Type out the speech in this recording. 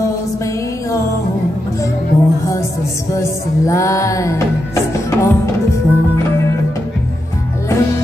Calls me home. More hustles, fuss and lies on the phone.